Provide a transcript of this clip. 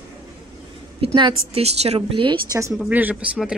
15 тысяч рублей. Сейчас мы поближе посмотрим.